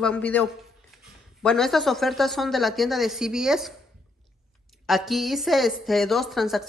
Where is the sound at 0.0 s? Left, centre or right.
Centre.